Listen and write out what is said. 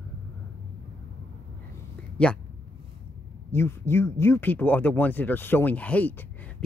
Yeah. You people are the ones that are showing hate.